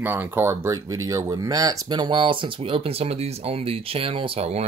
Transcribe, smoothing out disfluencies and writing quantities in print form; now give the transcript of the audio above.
Card break video with Matt. It's been a while since we opened some of these on the channel, so I wanted